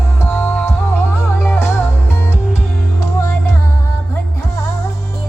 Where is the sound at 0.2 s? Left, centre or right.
Left.